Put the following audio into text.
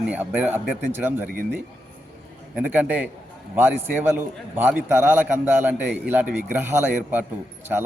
అభ్యర్థించడం జరిగింది. ఎందుకంటే వారి సేవలు భావి తరాలకు అందాలంటే ఇలాంటి విగ్రహాల ఏర్పాటు చాలా.